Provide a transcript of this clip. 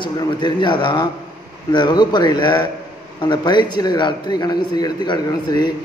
நம்ம தெரிஞ்சாதான் இந்த வகுப்பறையில் அந்த பயிற்சியில் இருக்கிற அத்தனை கணக்கும் சரி, எடுத்துக்காட்டு கணக்கும் சரி.